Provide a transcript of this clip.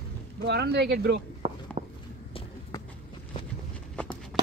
Bro, around the wicket bro.